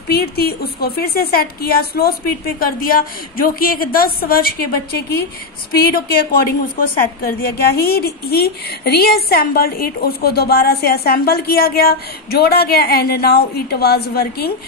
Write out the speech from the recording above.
Speed थी उसको फिर से सेट किया, स्लो स्पीड पे कर दिया, जो कि एक 10 वर्ष के बच्चे की स्पीड के अकॉर्डिंग उसको सेट कर दिया गया। ही रीअसेंबल्ड it, उसको दोबारा से असेंबल किया गया, जोड़ा गया, and now it was working.